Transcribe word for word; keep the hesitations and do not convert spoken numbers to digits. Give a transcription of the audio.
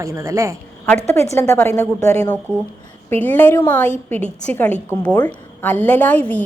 പറയുന്നത് അല്ലേ? അടുത്ത പേജിൽ എന്താ പറയുന്നത് കൂട്ടുകാരെ നോക്കൂ. പിള്ളേരുമായി പിടിച്ച് കളിക്കുമ്പോൾ അല്ലലായി.